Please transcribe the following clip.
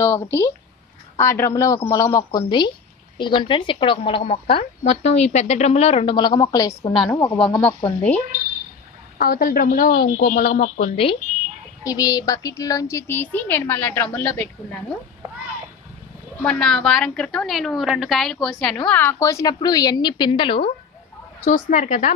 ఒకటి, ఆ డ్రమ్ములో ఒక ములగ మొక్క ఉంది. ఇదిగోండి ఫ్రెండ్స్, ఇక్కడ ఒక ములగ మొక్క. మొత్తం ఈ పెద్ద డ్రమ్ములో 2 ములగ మొక్కలు వేసుకున్నాను. ఒక వంగ మొక్క ఉంది, అవతల డ్రమ్ములో ఇంకో ములగ మొక్క ఉంది. ఇవి బకెట్లోంచి తీసి నేను మళ్ళీ డ్రమ్ముల్లో పెట్టుకున్నాను. మొన్న వారం క్రితం నేను 2 కాయలు కోసాను. ఆ కోసినప్పుడు ఎన్ని పిందెలు చూస్తున్నారు కదా.